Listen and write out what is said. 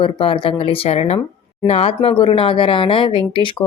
பொற்பாதங்களை சரணம். என் ஆத்ம குருநாதரான வெங்கடேஷ்.